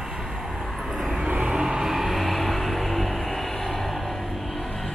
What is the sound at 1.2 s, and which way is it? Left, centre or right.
Vehicle, right.